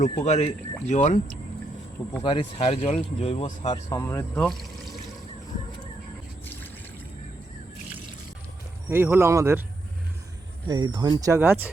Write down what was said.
উপকারী জল, উপকারী সার জল, জৈব সার সমৃদ্ধ। এই হলো আমাদের এই ধনচা গাছ।